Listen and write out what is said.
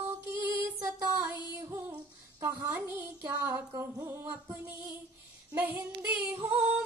की सताई हूँ, कहानी क्या कहूँ अपनी। मैं हिंदी हूँ।